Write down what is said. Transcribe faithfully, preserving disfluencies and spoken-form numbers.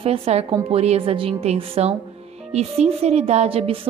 Confessar com pureza de intenção e sinceridade absoluta.